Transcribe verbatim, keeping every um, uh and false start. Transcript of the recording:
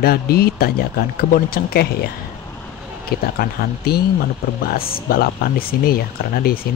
Di Tanjakan Kebon Cengkeh ya. Kita akan hunting manuver bus balapan di sini ya, karena di sini.